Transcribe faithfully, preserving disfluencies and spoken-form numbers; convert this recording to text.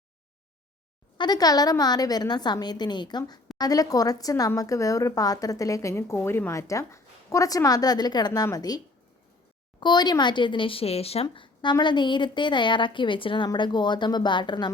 അത് കളറ് മാറി വരുന്ന സമയത്തിനേക്കും അതിൽ കുറച്ച് നമുക്ക് വേറൊരു പാത്രത്തിലേക്ക് ഇനി കോരി മാറ്റാം. കുറച്ച് മാത്രം അതിൽ കിടന്നാൽ മതി. കോരി മാറ്റിയതിന് ശേഷം നമ്മൾ നേരത്തെ തയ്യാറാക്കി വെച്ചിരുന്ന നമ്മുടെ ഗോതമ്പ് ബാറ്റർ.